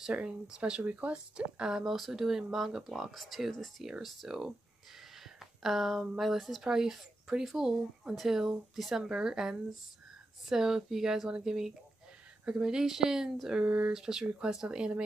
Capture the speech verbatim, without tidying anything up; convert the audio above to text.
Certain special requests. I'm also doing manga blocks too this year, so um, my list is probably f- pretty full until December ends. So if you guys wanna give me recommendations or special requests of anime.